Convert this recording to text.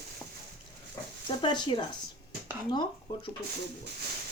Це перший раз. Но хочу попробувати.